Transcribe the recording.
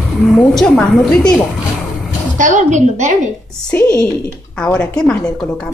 Mucho más nutritivo. Está volviendo verde. Sí. Ahora, ¿qué más le colocamos?